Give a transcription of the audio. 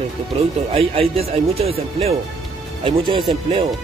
Productos. Hay mucho desempleo, hay mucho desempleo.